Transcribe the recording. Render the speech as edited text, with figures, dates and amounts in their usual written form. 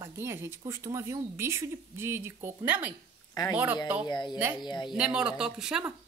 Baguinha, gente, costuma vir um bicho de coco, né, mãe? Ai, morotó, ai, ai, né? Ai, ai, não é morotó que chama?